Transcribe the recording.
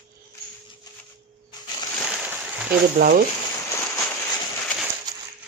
இது ப்ளவுஸ்.